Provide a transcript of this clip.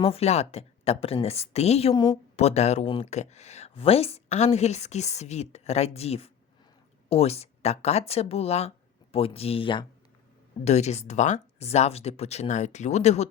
Немовляти та принести йому подарунки. Весь ангельський світ радів. Ось така це була подія. До Різдва завжди починають люди.